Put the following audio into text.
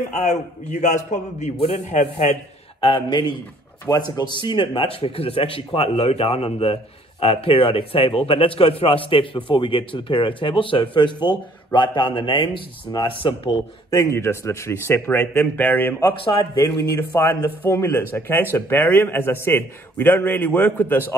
You guys probably wouldn't have had many, what's it called, seen it much because it's actually quite low down on the periodic table. But let's go through our steps before we get to the periodic table. So first of all, write down the names. It's a nice simple thing. You just literally separate them. Barium oxide. Then we need to find the formulas, okay? So barium, as I said, we don't really work with this.